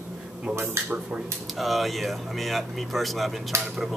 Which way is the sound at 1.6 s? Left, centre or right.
Centre.